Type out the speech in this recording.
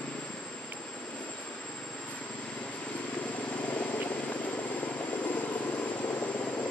(no speech)